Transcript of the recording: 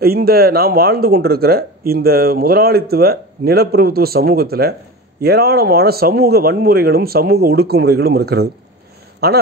இந்த நாம் வாழ்ந்து கொண்டிருக்கிற இந்த முதலாளித்துவ நிலப்பிரபுத்துவ சமூகத்தில் ஏராளமான சமூக வன்முறைகளும் சமூக ஒடுக்குமுறைகளும் இருக்கிறது. ஆனால்